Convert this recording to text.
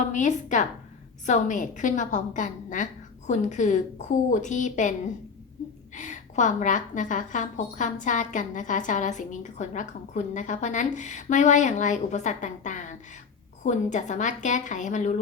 Promise กับ Soulmate ขึ้นมาพร้อมกันนะ คุณคือคู่ที่เป็น ความรักนะคะ ข้ามภพข้ามชาติกันนะคะ ชาวราศีมีนคือคนรักของคุณนะคะ เพราะนั้นไม่ว่าอย่างไรอุปสรรคต่างๆ คุณจะสามารถแก้ไขให้มันลุ